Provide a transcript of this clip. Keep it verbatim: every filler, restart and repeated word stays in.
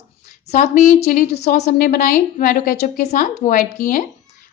साथ में chilli sauce हमने बनाई टोमेटो केचप के साथ, वो ऐड की है।